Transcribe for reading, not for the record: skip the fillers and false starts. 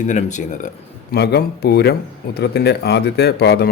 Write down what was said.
ചിന്തനം ചെയ്യുന്നത്. മകം, പൂരം, ഉത്രത്തിന്റെ ആദ്യത്തെ പാദം.